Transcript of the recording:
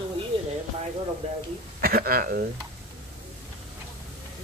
Ý để mai có đồng đều tí. À ừ.